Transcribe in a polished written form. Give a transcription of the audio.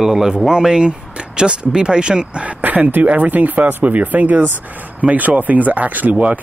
A little overwhelming. Just be patient and do everything first with your fingers. Make sure things are actually working.